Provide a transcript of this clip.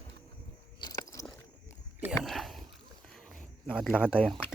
Yan. Lakad-lakad tayo.